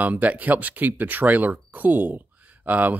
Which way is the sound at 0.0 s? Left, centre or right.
Right.